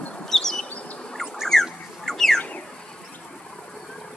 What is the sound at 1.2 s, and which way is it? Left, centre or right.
Bird, centre.